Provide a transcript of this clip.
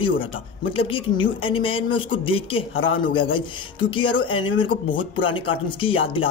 हो रहा था। मतलब कि एक न्यू एनिमे है, मैं उसको देख के हैरान हो गया गाइस, क्योंकि यार वो एनिमे मेरे को बहुत पुराने कार्टून्स की याद दिला।